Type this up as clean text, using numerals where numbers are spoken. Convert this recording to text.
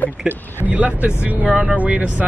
We left the zoo, we're on our way to